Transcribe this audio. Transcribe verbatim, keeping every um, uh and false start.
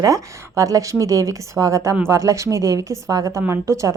వరలక్ష్మీదేవికి స్వాగతం, వరలక్ష్మీదేవికి స్వాగతం అంటూ చదవ.